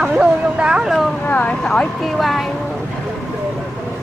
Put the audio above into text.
Luôn trong đó luôn rồi, khỏi kêu ai luôn.